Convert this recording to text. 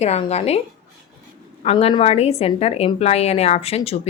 రాగానే anganwadi centre employee అనే option చూపిస్తుంది.